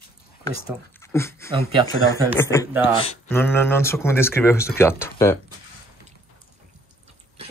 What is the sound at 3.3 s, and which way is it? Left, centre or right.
Speech, centre.